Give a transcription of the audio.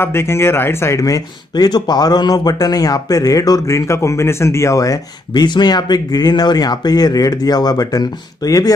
आप देखेंगे right side में तो ये जो power on off button है यहाँ पे रेड और ग्रीन का कॉम्बिनेशन दिया हुआ है, बीच में यहाँ पे ग्रीन है और यहाँ पे ये रेड दिया हुआ बटन, तो ये भी।